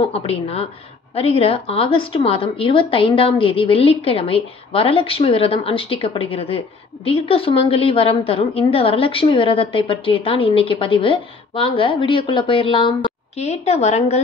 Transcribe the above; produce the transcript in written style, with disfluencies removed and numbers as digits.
அப்படின்னா வருகிற ஆகஸ்ட் மாதம் 25ஆம் தேதி வெள்ளிக்கிழமை வரலட்சுமி விரதம் அனுஷ்டிக்கப்படுகிறது. தீர்க்க சுமங்கலி வரம் தரும் இந்த வரலட்சுமி விரதத்தை பற்றியே தான் இன்னைக்கு பதிவு. வாங்க வீடியோக்குள்ள போயிடலாம். கேட்ட வரங்கள்.